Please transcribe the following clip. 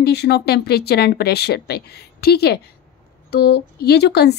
Condition of temperature and pressure पे, ठीक है। तो ये जो